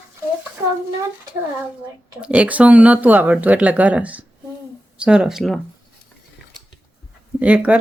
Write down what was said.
એક સોંગ નથી આવડતું. એક સોંગ નહોતું આવડતું એટલે કરસ. સરસ, લો એ કર.